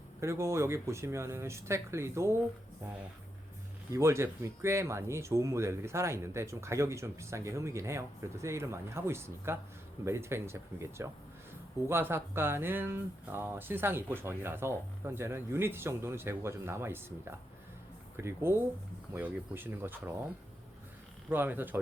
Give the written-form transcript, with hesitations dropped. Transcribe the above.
그리고 여기 보시면은 슈테클리도 2월 제품이 꽤 많이 좋은 모델들이 살아있는데 좀 가격이 좀 비싼 게 흠이긴 해요. 그래도 세일을 많이 하고 있으니까 좀 메리트가 있는 제품이겠죠. 오가사카는 신상이 입고 전이라서 현재는 유니티 정도는 재고가 좀 남아 있습니다. 그리고 뭐 여기 보시는 것처럼 프로암에서.